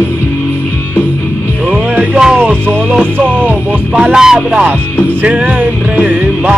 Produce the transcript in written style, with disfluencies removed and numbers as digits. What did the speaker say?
Luego solo somos palabras sin rima.